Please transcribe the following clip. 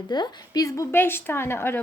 Biz bu 5 tane araba.